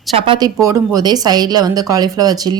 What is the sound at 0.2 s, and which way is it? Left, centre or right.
A woman's voice, centre.